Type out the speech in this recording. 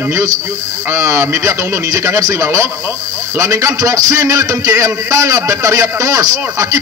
News media atum no ningje kangep si vanglo. La ningkan throksi nelitum ke-entang a-battery a-torch aki.